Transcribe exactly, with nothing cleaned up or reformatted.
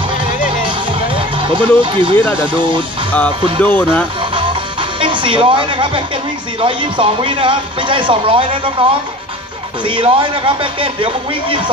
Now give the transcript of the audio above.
ผมไม่รู้กี่วินะเดี๋ยวดูคุณโดนะ วิ่ง สี่ร้อย นะครับแบ็คเก็ตวิ่ง สี่ร้อยยี่สิบสอง วินะครับ ไม่ใช่ สองร้อย นะน้องๆ สี่ร้อย นะครับแบ็คเก็ตเดี๋ยวมึงวิ่ง